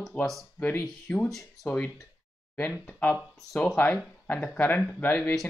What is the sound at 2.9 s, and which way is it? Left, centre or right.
Speech, left.